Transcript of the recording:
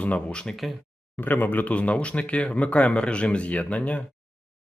Навушники. Беремо Bluetooth навушники, вмикаємо режим з'єднання.